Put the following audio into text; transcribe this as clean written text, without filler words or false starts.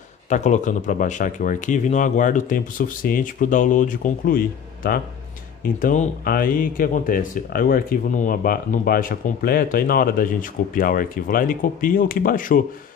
Tá colocando para baixar aqui o arquivo e não aguarda o tempo suficiente para o download concluir, tá? Então, aí o que acontece? Aí o arquivo não baixa completo, aí na hora da gente copiar o arquivo lá, ele copia o que baixou.